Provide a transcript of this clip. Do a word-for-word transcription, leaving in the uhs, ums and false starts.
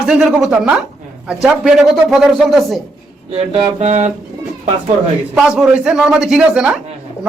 Archangel কবুতর না? আচ্ছা, পেটে কত ফেদার চলতেছে? এটা আপনার পাসপোর্ট হয়ে গেছে। পাসপোর্ট হয়েছে, নর্মালি ঠিক আছে না? হ্যাঁ, হ্যাঁ।